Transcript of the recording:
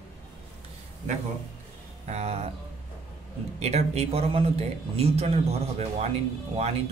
দেখো, এটা এই পরমাণুতে নিউট্রনের ভর হবে 1 into.